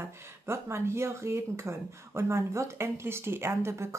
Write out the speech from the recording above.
Wird man hier reden können und man wird endlich die Ernte bekommen.